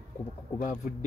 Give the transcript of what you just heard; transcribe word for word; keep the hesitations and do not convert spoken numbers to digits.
Ku bavudde.